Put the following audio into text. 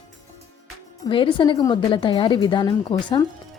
వేరుశనగ ముద్దల తయారీ విధానం కోసం.